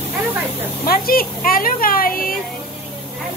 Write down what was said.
Manchi, hello guys.